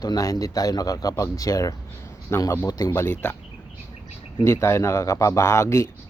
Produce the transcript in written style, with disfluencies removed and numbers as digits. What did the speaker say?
Na hindi tayo nakakapag-share ng mabuting balita. Hindi tayo nakakapabahagi.